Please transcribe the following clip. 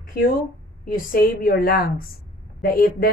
Q, you save your lungs. The if then.